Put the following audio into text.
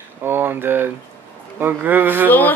Oh, I'm dead.